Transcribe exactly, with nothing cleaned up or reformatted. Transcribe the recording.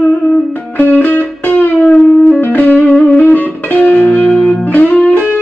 (no speech)